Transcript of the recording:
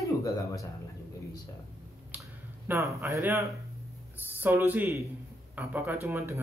Juga gak masalah, juga bisa. Nah, akhirnya solusi apakah cuma dengan